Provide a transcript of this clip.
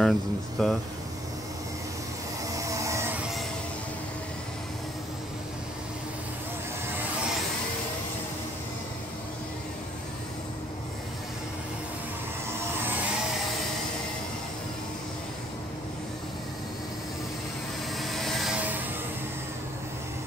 And stuff.